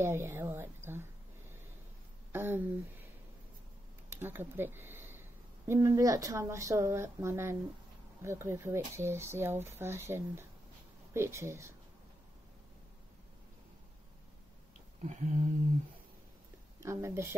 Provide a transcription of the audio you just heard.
Yeah, alright with that. I could put it. You remember that time I saw my nan with a group of witches, the old-fashioned witches? I remember.